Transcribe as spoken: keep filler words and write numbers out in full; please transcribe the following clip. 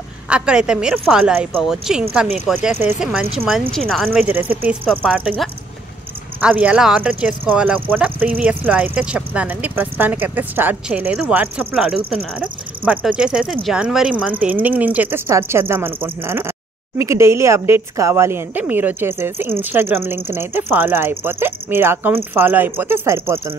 అక్కడైతే మీరు ఫాలో అయిపోవచ్చు. ఇంకా మీకు వచ్చేసేసి మంచి మంచి నాన్ వెజ్ రెసిపీస్తో పాటుగా అవి ఎలా ఆర్డర్ చేసుకోవాలో కూడా ప్రీవియస్లో అయితే చెప్తానండి. ప్రస్తుతానికైతే స్టార్ట్ చేయలేదు, వాట్సాప్లో అడుగుతున్నారు. బట్ వచ్చేసేసి జనవరి మంత్ ఎండింగ్ నుంచి అయితే స్టార్ట్ చేద్దాం అనుకుంటున్నాను. మీకు డైలీ అప్డేట్స్ కావాలి అంటే మీరు వచ్చేసేసి ఇన్స్టాగ్రామ్ లింక్ని అయితే ఫాలో అయిపోతే, మీరు అకౌంట్ ఫాలో అయిపోతే సరిపోతుంది.